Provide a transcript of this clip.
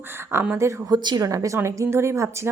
আমাদের হচ্ছিল না, বেশ অনেক দিন ধরেই ভাবছিলাম।